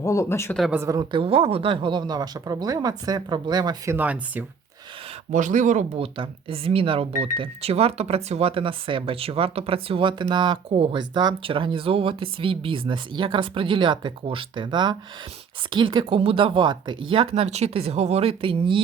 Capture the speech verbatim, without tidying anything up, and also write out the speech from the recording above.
На що треба звернути увагу, да, головна ваша проблема — це проблема фінансів. Можливо, робота, зміна роботи. Чи варто працювати на себе, чи варто працювати на когось, да? Чи організовувати свій бізнес, як розподіляти кошти, да? Скільки кому давати, як навчитись говорити "ні".